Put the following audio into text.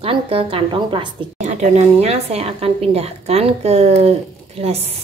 Ke kantong plastik. Adonannya saya akan pindahkan ke gelas.